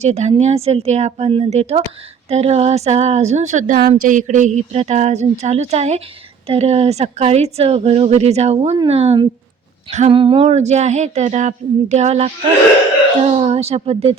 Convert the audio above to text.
जे धान्य असेल ते आपण देतो. तर असं अजूनसुद्धा आमच्या इकडे ही प्रथा अजून चालूच आहे. तर सकाळीच घरोघरी जाऊन हा मोळ जे आहे तर द्यावं लागतं. तर अशा पद्धती.